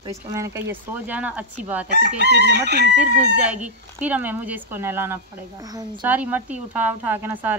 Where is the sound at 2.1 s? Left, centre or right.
Right.